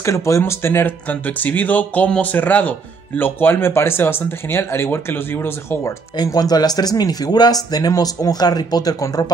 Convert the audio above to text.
Que lo podemos tener tanto exhibido como cerrado, lo cual me parece bastante genial, al igual que los libros de Hogwarts. En cuanto a las tres minifiguras, tenemos un Harry Potter con ropa